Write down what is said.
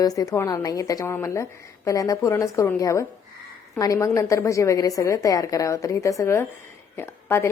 व्यवस्थित होणार नाही आहे. त्याच्यामुळे म्हणलं पहिल्यांदा पुरणच करून घ्यावं आणि मग नंतर भजे वगैरे सगळे तयार करावं. तर इथं सगळं पातेल्यात.